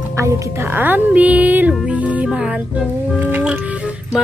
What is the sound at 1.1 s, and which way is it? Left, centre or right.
Speech, right.